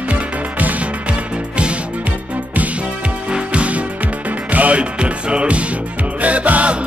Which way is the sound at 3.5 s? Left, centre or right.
Right.